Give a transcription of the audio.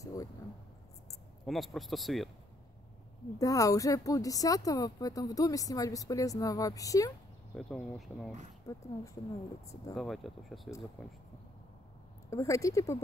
Сегодня. У нас просто свет. Да, уже 9:30, поэтому в доме снимать бесполезно вообще. Поэтому мы вышли на улицу. Поэтому вышли на улицу, да. Давайте, а то сейчас свет закончится. Вы хотите